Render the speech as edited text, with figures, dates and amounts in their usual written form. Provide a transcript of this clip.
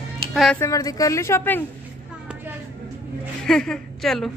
ऐसे मर्जी कर ली शॉपिंग। चलो।